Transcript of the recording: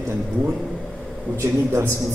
Bun, ucenic de-al Sfinților.